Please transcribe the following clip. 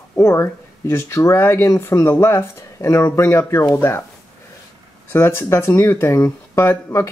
Or you just drag in from the left and it'll bring up your old app. So that's a new thing, but okay.